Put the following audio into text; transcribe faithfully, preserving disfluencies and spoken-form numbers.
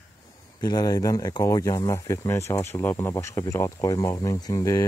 Bilərəkdən ekologiyanı məhv etməyə çalışırlar. Buna başqa bir ad qoymaq mümkün deyil.